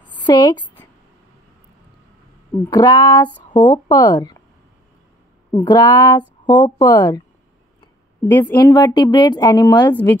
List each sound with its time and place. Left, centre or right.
0.2 s a woman's voice: centre
2.5 s speech: centre
5.5 s speech: centre